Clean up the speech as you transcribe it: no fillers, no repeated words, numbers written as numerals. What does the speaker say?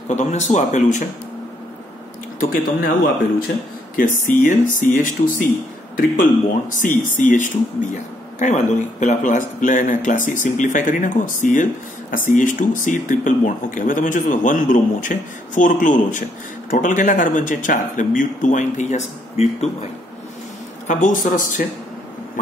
તો તમને શું આપેલું છે? તો કે તમને આવું આપેલું છે કે Cl CH2 C triple bond C CH2 Br. કાંઈ વાંધો નહીં, પેલા એને ક્લાસી સિમ્પ્લિફાય કરી નાખો. સીએલ, આ CH2 C triple bond. Okay, હવે તમે જોશો તો વન બ્રોમો છે, ફોર ક્લોરો છે. ટોટલ કેટલા કાર્બન છે? ચાર. એટલે બ્યુટ ટુ આઇન થઈ જશે, બ્યુટ ટુ આઇન. આ બહુ સરસ છે.